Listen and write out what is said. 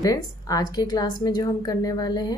Students, आज के class में जो हम करने वाले हैं।